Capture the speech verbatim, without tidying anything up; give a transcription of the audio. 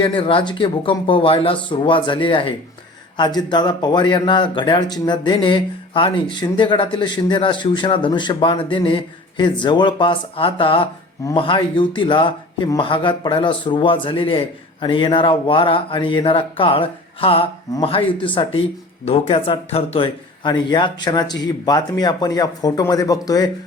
आणि राजकीय भूकंप व्हायला सुरुवात झालेली आहे. अजितदादा पवार यांना घड्याळ चिन्ह देणे आणि शिंदेगटातील शिंदेना शिवसेना धनुष्यबाण देणे हे जवळपास आता महायुतीला हे महागात पडायला सुरुवात झालेली आहे आणि येणारा वारा आणि येणारा काळ हा महायुतीसाठी धोक्याचा ठरतोय. आणि या क्षणाची ही बातमी आपण या फोटोमध्ये बघतोय.